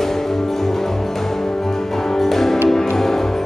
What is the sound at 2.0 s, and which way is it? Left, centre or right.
Music, centre.